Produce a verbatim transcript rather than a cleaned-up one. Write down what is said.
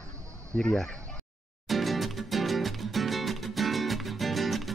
Bir yer.